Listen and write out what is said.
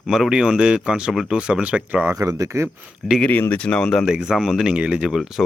மறுபடியும் வந்து constable to sub inspector ஆகிறதுக்கு டிகிரி இருந்துச்சுன்னா வந்து அந்த எக்ஸாம் வந்து நீங்கள் எலிஜிபிள். ஸோ.